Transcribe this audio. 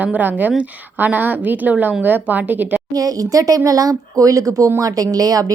கிளம்புறாங்க. ஆனால் வீட்டில் உள்ளவங்க பாட்டிக்கிட்ட, நீங்கள் இந்த டைம்லலாம் கோயிலுக்கு போக மாட்டீங்களே.